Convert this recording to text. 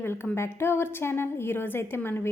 Welcome back to our channel. ఈరోజు అయితే మన